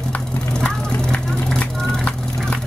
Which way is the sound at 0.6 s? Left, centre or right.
Centre.